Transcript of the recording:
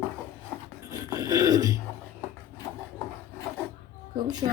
খুব।